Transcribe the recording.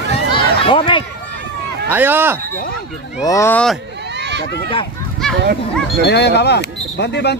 Robek. Ayo. Woi. Satu pecah. Ayo, ayo, nggak apa. Bantu, bantu.